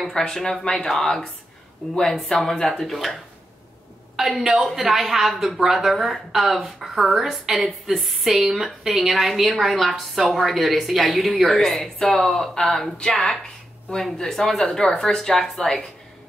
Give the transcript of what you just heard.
Impression of my dogs when someone's at the door. A note that I have the brother of hers, and it's the same thing. And me and Ryan laughed so hard the other day. So yeah, you do yours. Okay, so Jack, when someone's at the door, first Jack's like,